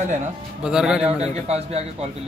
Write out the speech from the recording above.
है ना, बाजार घाट होटल के पास भी आके कॉल कर।